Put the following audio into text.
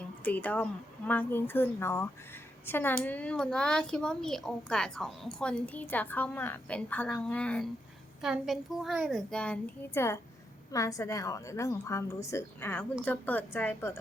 Freedom มากยิ่งขึ้นเนาะ ฉะนั้นมนว่าคิดว่ามีโอกาสของคนที่จะเข้ามาเป็นพลังงาน การเป็นผู้ให้หรือการที่จะ มาแสดงออกในเรื่องของความรู้สึกนะคะคุณจะเปิดใจเปิด